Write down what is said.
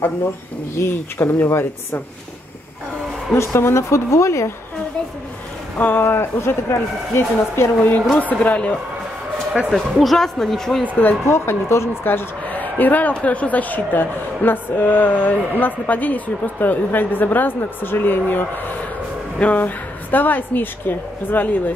Одно яичко на мне варится. Ну что, мы на футболе. Уже отыграли дети у нас первую игру, сыграли, как сказать, ужасно, ничего не сказать, плохо, не тоже не скажешь. Играла хорошо защита. У нас нападение сегодня просто играет безобразно, к сожалению. Вставай с Мишки, развалилась.